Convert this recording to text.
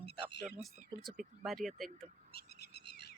तर आपल्यावर मस्त पुढचं पीक भारी येतं एकदम.